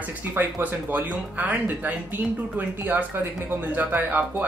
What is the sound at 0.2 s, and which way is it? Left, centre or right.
Speech, right.